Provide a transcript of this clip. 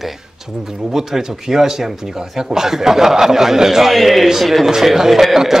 네. 저분 무슨 로봇을 저 귀하시한 분인가 생각하고 있었어요. 아니요. 이주일 씨를.